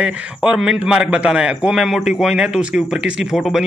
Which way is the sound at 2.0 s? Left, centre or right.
Centre.